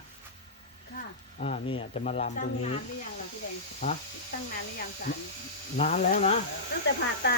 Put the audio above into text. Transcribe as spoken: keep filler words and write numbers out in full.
ค่ะ อ่าเนี่ยจะมาลำตรงนี้ ตั้งนานหรือยังล่ะพี่แดง ฮะ ตั้งนานหรือยังศาล นานแล้วนะ ตั้งแต่ผ่าตา